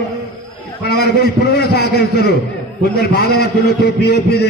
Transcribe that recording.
ఇప్పటి వరకు ఇప్పుడు కూడా సహకరిస్తారు. కొందరు బాధపడుతున్నారు పిఎపి.